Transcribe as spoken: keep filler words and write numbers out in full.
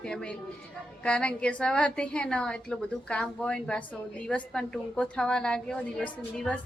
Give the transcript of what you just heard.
Family, કારણ કે સવારથી હે ને એટલું બધું કામ હોય ને પાછો દિવસ પણ ટૂંકો થવા લાગ્યો દિવસે દિવસ.